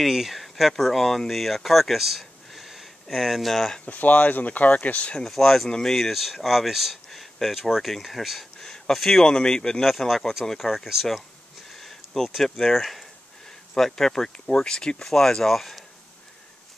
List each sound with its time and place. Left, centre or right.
0.0 s speech: centre
3.8 s speech: left
5.1 s speech: centre
8.5 s a sound: centre
9.3 s speech: centre
9.8 s speech: centre
10.7 s speech: centre